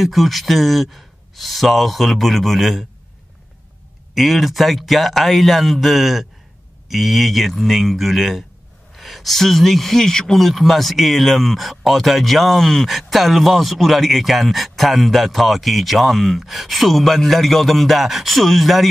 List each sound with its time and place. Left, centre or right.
0.0 s speech: centre
4.1 s speech: centre